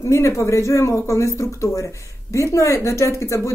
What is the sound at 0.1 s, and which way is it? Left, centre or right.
Speech, left.